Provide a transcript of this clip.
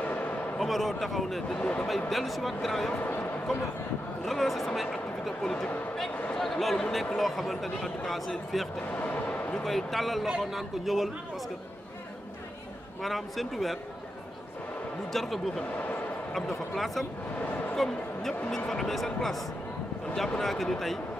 Omaro taxaw ne damay dellu si waat Grand Yoff pour comme relancer samay activité politique. Loolu mu nekk loo xamante ni en tout cas c'est une fierté. Ñu koy tàllal loxo naan ko ñëwal, parce que maanaam Séntu Weer mu jaruta boo xam ne am na fa place am comme ñëpp niñ fa amee seen place. Kon jàpp naa que ni tey.